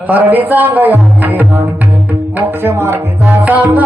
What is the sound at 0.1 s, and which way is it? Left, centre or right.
Music, right.